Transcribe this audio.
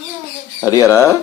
అడిగారా?